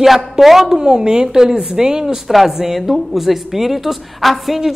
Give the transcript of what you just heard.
Que a todo momento eles vêm nos trazendo, os espíritos, a fim de